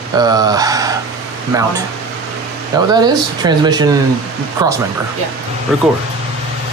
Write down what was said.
Mount. Is that what that is? Transmission cross member. Yeah. Record.